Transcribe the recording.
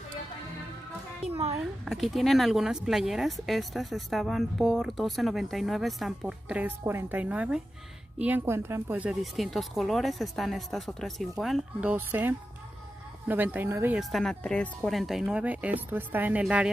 Aquí tienen algunas playeras. Estas estaban por $12.99, están por $3.49. Y encuentran pues de distintos colores. Están estas otras igual, $12.99 y están a $3.49. Esto está en el área.